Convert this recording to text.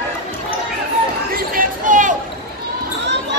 Defense ball!